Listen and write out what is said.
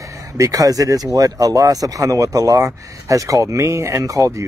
Because it is what Allah subhanahu wa ta'ala has called me and called you.